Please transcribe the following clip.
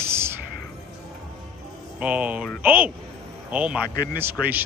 Oh my goodness gracious.